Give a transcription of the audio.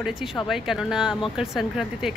করেছি সবাই, কেননা মকর সংক্রান্তিতে।